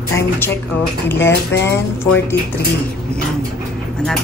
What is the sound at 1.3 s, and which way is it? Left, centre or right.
Speech, left.